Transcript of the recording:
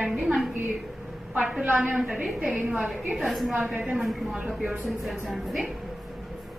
అండి. మనకి పట్టులానే ఉంటది తెలియని వాళ్ళకి, తెలిసిన వాళ్ళకైతే మనకి మామూలుగా ప్యూర్ సిల్క్ తెలిసే ఉంటది.